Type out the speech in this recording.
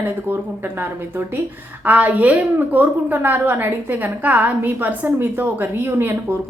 అనేది కోరుకుంటున్నారు మీతోటి. ఏం కోరుకుంటున్నారు అని అడిగితే కనుక మీ పర్సన్ మీతో ఒక రీయూనియన్ కోరుకుంటున్నారు.